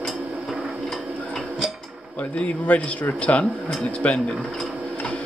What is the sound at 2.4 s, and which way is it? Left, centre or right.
Speech, left.